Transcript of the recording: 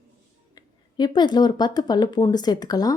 இப்போ இதில் ஒரு 10 பல்லு பூண்டு சேர்த்துக்கலாம்.